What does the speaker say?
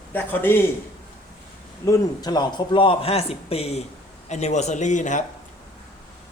d a c o d y รุ่นฉลองครบรอบ 50 ปี Anniversary นะครับ